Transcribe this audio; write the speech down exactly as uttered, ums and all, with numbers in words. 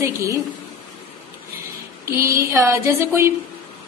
कि कि जैसे कोई।